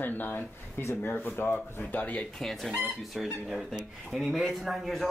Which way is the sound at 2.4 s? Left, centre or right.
Centre.